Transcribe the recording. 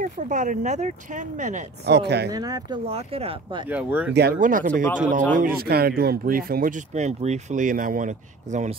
Here for about another 10 minutes. So, Okay. And then I have to lock it up. But yeah, we're not gonna be here too long. We were just kind of doing briefing. We're just being briefly, and I want to, because I want to.